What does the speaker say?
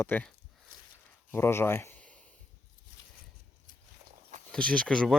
Врожай. Тож я ж кажу,